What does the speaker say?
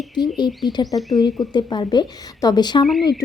কেউ এই পিঠাটা তৈরি করতে পারবে, তবে সামান্য একটু।